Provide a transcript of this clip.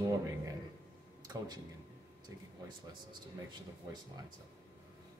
Absorbing and coaching and taking voice lessons to make sure the voice lines up.